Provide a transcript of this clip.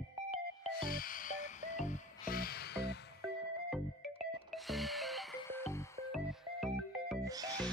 (no speech)